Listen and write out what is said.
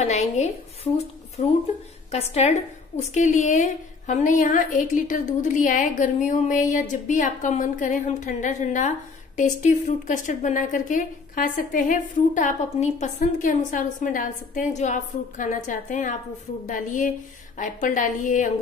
बनाएंगे fruit custard. उसके लिए हमने यहाँ 1 लीटर दूध लिया है। गर्मियों में या जब भी आपका मन करे हम ठंडा ठंडा tasty fruit custard बना करके खा सकते हैं। फ्रूट आप अपनी पसंद के अनुसार उसमें डाल सकते हैं। जो आप फ्रूट खाना चाहते हैं आप वो फ्रूट डालिए, एप्पल डालिए, अंगूर।